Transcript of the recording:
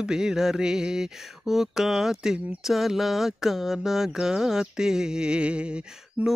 ᱵᱮᱲᱟ ᱨᱮ, ᱚᱠᱟᱛᱮᱢ ᱪᱟᱞᱟᱜ ᱠᱟᱱᱟ ᱜᱟᱛᱮ?